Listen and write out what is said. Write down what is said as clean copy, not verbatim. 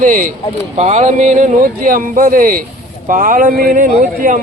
பாலை மீன் 150. பாலை மீன் 150.